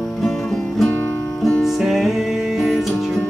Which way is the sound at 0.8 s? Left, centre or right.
Left.